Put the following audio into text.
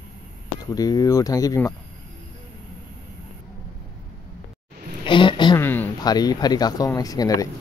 थुदो हरै थांसै बिमा। फारि फारि गाखोलांनांसिगोन ओरै।